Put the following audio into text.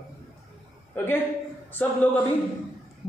Okay, सब लोग अभी।